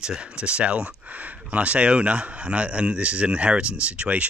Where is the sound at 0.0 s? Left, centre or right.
Right.